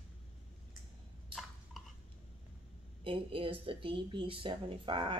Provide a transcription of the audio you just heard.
It is the DB75.